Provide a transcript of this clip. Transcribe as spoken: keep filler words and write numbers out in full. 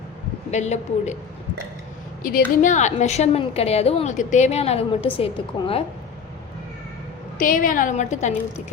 வெள்ளைப்பூடு. இது எதுவுமே மெஷர்மெண்ட் கிடையாது. உங்களுக்கு தேவையான அளவு மட்டும் சேர்த்துக்கோங்க. தேவையான அளவு மட்டும் தண்ணி ஊற்றிக்க.